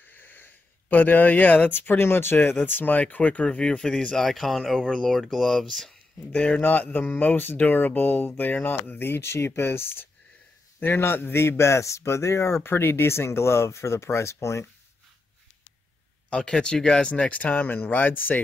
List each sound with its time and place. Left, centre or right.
0.0 s a sound: left
1.7 s speech: left; by 5.2 s centre
5.2 s speech: centre
6.3 s speech: centre
6.6 s a man's voice: left
16.3 s speech: centre